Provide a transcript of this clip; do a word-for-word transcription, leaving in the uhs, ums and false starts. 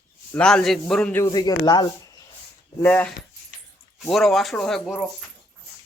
લાલ જે બરૂન જેવું થઈ ગયું લાલ. એટલે ગોરો વાસડો હે ગોરો.